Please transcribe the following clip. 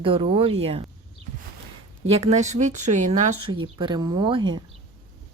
Здоров'я, якнайшвидшої нашої перемоги.